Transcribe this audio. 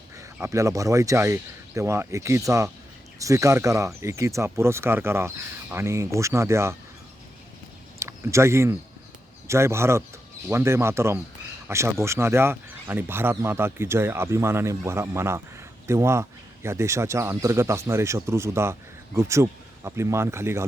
आपल्याला भरवायचे आहे. तेव्हा एकीचा स्वीकार करा, एकीचा पुरस्कार करा आणि घोषणा द्या, जय हिंद, जय भारत, वंदे मातरम अशा घोषणा द्या आणि भारत माता की जय अभिमानाने म्हणा. तेव्हा या देशाच्या अंतर्गत असणारे शत्रूसुद्धा गुपचूप आपली मान खाली घालून.